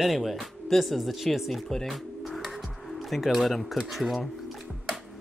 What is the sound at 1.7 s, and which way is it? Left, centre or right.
Music, centre.